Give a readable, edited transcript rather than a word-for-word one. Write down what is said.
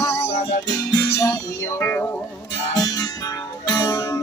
Sa iyo.